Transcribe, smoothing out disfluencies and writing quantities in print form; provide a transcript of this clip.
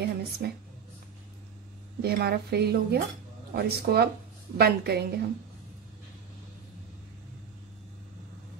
हम इसमें। ये हमारा फिल हो गया और इसको अब बंद करेंगे हम।